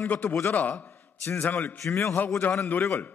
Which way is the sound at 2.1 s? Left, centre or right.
Left.